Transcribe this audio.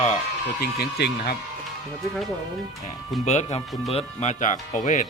ตัวจริงเสียงจริงนะครับ สวัสดีครับผม คุณเบิร์ตครับคุณเบิร์ตมาจากประเวศ